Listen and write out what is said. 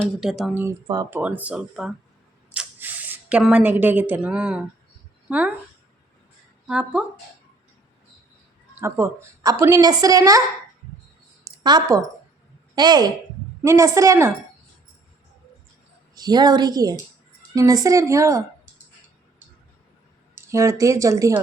ಆಗ್ಬಿಟ್ಟೈತೆ ಅವ್ನಿಗೆ ಪಾಪ. ಒಂದು ಸ್ವಲ್ಪ ಕೆಮ್ಮ ನೆಗಡಿ ಆಗೈತೇನು? ಹಾಂ, ಅಪ್ಪು, ಅಪ್ಪು, ಅಪ್ಪು, ನಿನ್ನ ಹೆಸ್ರೇನ? ಅಪ್ಪು, ಏಯ್, ನಿನ್ನ ಹೆಸ್ರೇನು ಹೇಳವ್ರಿಗೆ. ನಿನ್ನ ಹೆಸ್ರೇನು ಹೇಳು. ಹೇಳ್ತಿ? ಜಲ್ದಿ ಹೇಳು.